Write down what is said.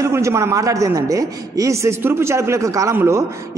గురించి మనం మాట్లాడితే ఏంటంటే ఈ తూర్పు చాళుక్యుల యొక్క కాలంలో.